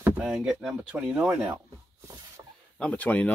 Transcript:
And get number 29 out. Number 29.